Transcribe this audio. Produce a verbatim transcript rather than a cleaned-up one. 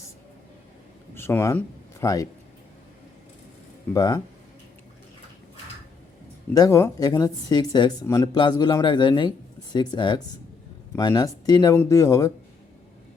সমান ফাইভ। বা দেখো, এখানে সিক্স এক্স, মানে প্লাসগুলো আমরা এক জায়গায় নেই, six x minus তিন এবং দুই হবে।